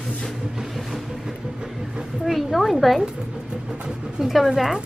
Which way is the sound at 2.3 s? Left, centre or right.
Centre.